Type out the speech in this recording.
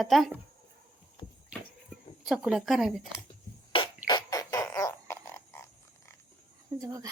आता चकुल्या करावेत. बघा.